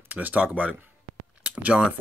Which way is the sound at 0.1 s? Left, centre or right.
Right.